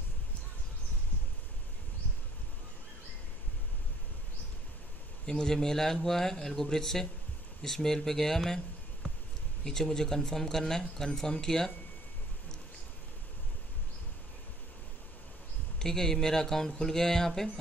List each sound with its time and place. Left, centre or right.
5.2 s a man's voice: centre
9.7 s a man's voice: centre
15.8 s a man's voice: centre